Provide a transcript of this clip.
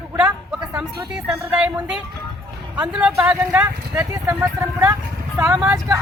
కూడా ఒక సంస్కృతి సంప్రదాయం ఉంది. అందులో భాగంగా ప్రతి సంవత్సరం కూడా సామాజిక.